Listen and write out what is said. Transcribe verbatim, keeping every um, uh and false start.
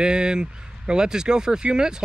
Then we're gonna let this go for a few minutes.